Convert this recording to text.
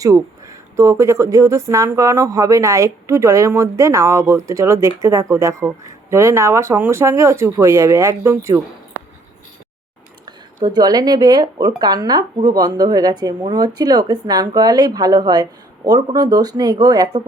চুপ। তো ওকে যেহেতু স্নান করানো হবে না, একটু জলের মধ্যে নামাবো। তো চলো দেখতে থাকো, দেখো জলে নামার সঙ্গে সঙ্গে ও চুপ হয়ে যাবে, একদম চুপ। তো জলে নেবে ওর কান্না পুরো বন্ধ হয়ে গেছে। মনে হচ্ছিল ওকে স্নান করালেই ভালো হয়। ওর কোনো দোষ নেই গো, এত।